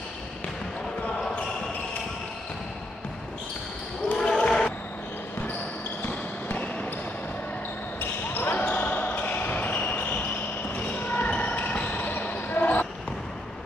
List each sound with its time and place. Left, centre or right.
4.1 s basketball bounce: centre
6.0 s basketball bounce: left
8.0 s basketball bounce: left